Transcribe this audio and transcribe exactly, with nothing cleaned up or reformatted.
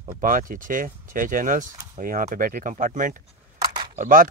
और पाँच, ये छः, छः चैनल्स। और यहाँ पे बैटरी कंपार्टमेंट। और बात।